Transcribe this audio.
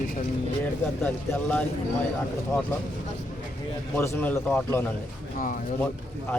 ఏడుకత్తాలి తెల్లారి అక్కడ తోటలో మురుసుమిళ్ళ తోటలోనండి.